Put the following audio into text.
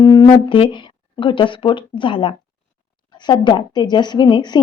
मध्ये घटस्फोट झाला. सध्या तेजस्विनी.